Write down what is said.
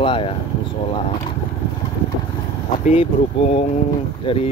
Ya, musola. Tapi berhubung dari